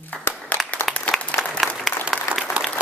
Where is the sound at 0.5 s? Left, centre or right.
Left.